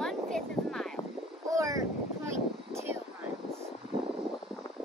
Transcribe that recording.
1/5 of a mile, or 0.2 miles.